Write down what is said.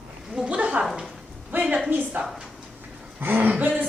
Ну, буде гарно. Вигляд міста. Ви не